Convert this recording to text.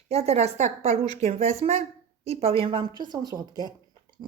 Ja teraz tak paluszkiem wezmę i powiem Wam, czy są słodkie.